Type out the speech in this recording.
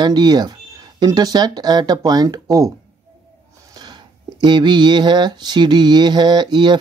And EF intersect at a point O। AB ये है, CD ये है, EF।